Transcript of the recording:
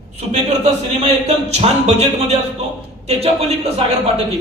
सुपेकरचा cinema एकदम छान बजेटमध्ये असतो, त्याच्या पलीकडे सागर पाठक आहे.